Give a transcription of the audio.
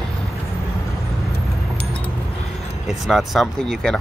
It's not something you can